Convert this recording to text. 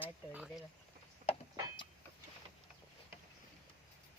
ลายเตยอยู่เด้ล่ะ